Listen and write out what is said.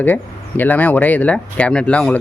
எல்லாமே ஒரே இதில் கேபினெட்டில் உங்களுக்கு.